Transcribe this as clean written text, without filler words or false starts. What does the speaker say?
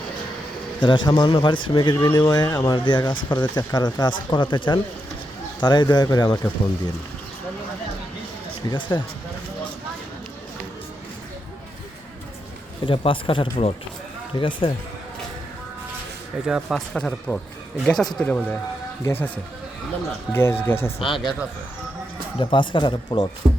যারা সামান্য পারিশ্রমিকের বিনিময়ে আমার দেওয়া কাজ করাতে চান, তারাই দয়া করে আমাকে ফোন দিন, ঠিক আছে? এটা 5 কাঠার প্লট, ঠিক আছে? এটা 5 কাঠার প্লট। গ্যাস আছে তো এটার মধ্যে? গ্যাস আছে, গ্যাস আছে। হ্যাঁ, গ্যাস আছে। এটা 5 কাঠার প্লট।